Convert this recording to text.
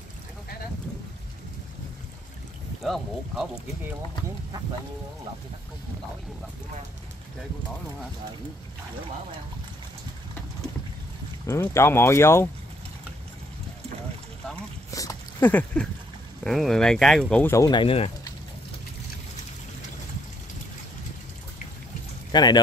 Có cái đó. Nữa ông buộc khỏi buộc kiểu kia không chiến thắt lại như ông lọc thì thắt con tỏi như lọc kiểu mau. Chơi con tỏi luôn hả? Rồi, giữa mở mau. Ừ, cho mồi vô. Tắm. Ừ, đây cái củ sủ này nữa nè. Cái này được.